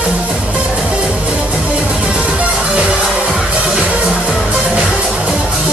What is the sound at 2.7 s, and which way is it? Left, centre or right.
Music, right.